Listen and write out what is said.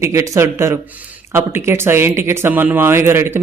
Tickets అంటారు. అప్పుడు tickets ఏం టికెట్స్ అమ్మా మామయ్య గారు అడిగితే.